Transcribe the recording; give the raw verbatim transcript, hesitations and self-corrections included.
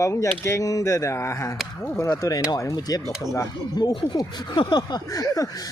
ว่ามึงอย่าเก่งเด้อนะฮะโอ้เพิ่นว่าตัวไหนน้อยยังบ่เจ็บดอกเพิ่นว่าโอ้โห